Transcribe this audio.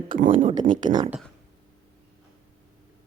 മോനോട്ട് നിൽക്കുന്നുണ്ടോ.